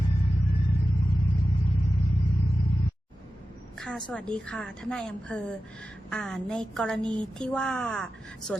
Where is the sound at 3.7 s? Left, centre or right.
Centre.